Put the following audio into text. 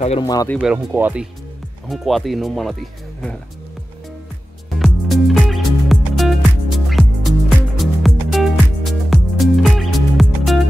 Que era un manatí, pero es un coatí. Es un coatí, no un manatí.